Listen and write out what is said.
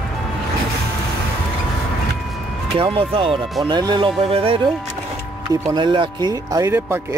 ¿Qué vamos a hacer ahora? Ponerle los bebederos y ponerle aquí aire para que